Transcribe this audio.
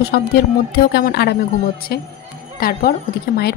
শব্দের মধ্যেও কেমন আরামে ঘুমোচ্ছে। তারপর ওদিকে মায়ের